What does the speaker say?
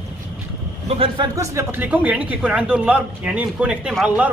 Donc هاد ال fin de course اللي قلت لكم يعني كيكون عنده l'arbre يعني مكونيكتي مع l'arbre.